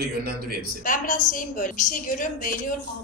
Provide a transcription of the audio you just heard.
Yönlendiriyor hepsi. Ben biraz şeyim böyle, bir şey görüyorum, beğeniyorum ama